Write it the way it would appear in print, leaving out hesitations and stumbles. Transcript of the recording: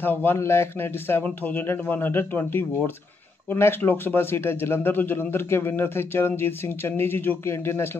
था 1,97,120 वोट्स। और next Lok Sabha seat है जलंधर। तो जलंधर के विनर थे चरणजीत सिंह चन्नी जी, जो कि इंडियन नेशनल।